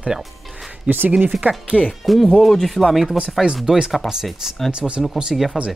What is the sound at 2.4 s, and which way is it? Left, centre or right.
Speech, centre.